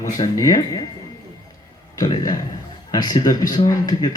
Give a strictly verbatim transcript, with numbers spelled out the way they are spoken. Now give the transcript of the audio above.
মশাই নিয়ে চলে যায়। আর শ্রীধর পিছন থেকে।